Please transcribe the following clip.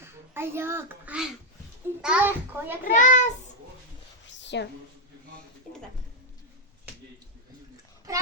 А як? Легко, якраз. Все. І так.